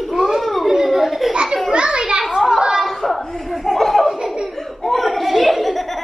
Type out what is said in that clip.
Ooh, that's a really nice one. Oh, jeez.